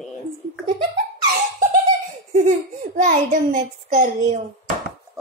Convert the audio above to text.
मैं item mix कर रही हूँ।